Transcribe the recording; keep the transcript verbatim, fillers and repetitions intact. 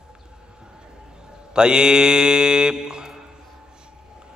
Tayyib.